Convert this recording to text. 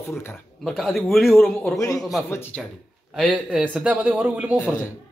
Furi kara. Marka adiga weli hore ma Weli iskuma tijaabin. Aye, Sadaam, adiga hore weli ma u furtay?